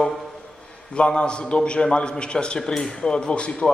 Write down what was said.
Dla nás dobrze, mali sme šťastie pri dvoch situáciách.